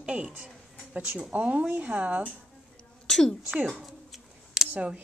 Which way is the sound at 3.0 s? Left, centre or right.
Centre.